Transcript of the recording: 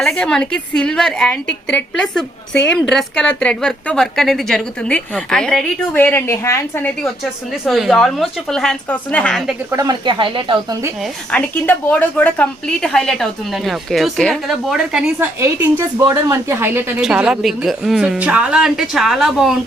అలాగే మనకి silver antique thread plus same dress colour thread work తో వర్క్ అనేది జరుగుతుంది. And ready to wear అండి. హ్యాండ్స్ అనేది వచ్చేస్తుంది. సో ఇది almost full hands కి వస్తుంది. హ్యాండ్ దగ్గర కూడా మనకి హైలైట్ అవుతుంది. అండ్ కింద బోర్డర్ కూడా కంప్లీట్ హైలైట్ అవుతుందండి. చూస్తున్నారు కదా, బోర్డర్ కనీసం 8 ఇంచెస్ బోర్డర్ మనకి హైలైట్ అనేది జరుగుతుంది. చాలా big. So చాలా అంటే చాలా బాగుంటుంది.